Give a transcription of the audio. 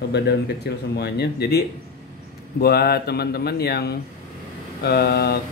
Obat daun kecil semuanya. Jadi buat teman-teman yang